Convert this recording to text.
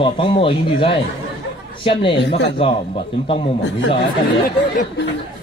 Pang mo hing di zai. Siam le ma ka za, ba tum pang mo ma ni za ka le.